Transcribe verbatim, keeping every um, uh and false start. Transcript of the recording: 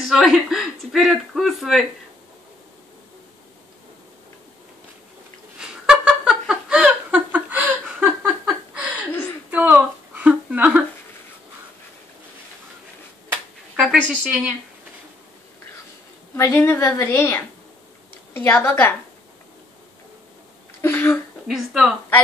Теперь откусывай. Что? На. Как ощущение? Малиновое варенье, яблоко. И что?